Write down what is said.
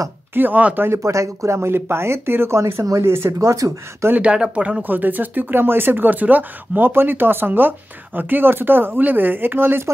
कि तैँले पठाएको कुरा मैले पाएँ, तेरो कनेक्सन मैले एक्सेप्ट गर्छु, तैँले डाटा पठाउनु खोज्दैछस् त्यो कुरा म एक्सेप्ट गर्छु र म पनि तँसँग के गर्छु त, उसले एक्नोलेज।